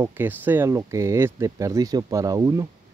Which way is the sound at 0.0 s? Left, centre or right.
Centre.